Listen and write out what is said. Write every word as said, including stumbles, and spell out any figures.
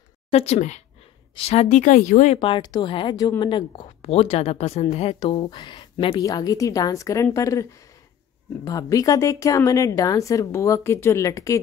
सच में शादी का यो पार्ट तो है जो मन्ने बहुत ज़्यादा पसंद है। तो मैं भी आ गई थी डांस करन, पर भाभी का देखा मैंने डांस और बुआ के जो लटके।